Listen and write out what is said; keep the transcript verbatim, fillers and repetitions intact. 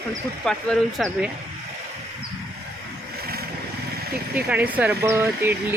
पण फुटपाथवरून चालू आहे. ठिकठिकाणी सरबत, इडली.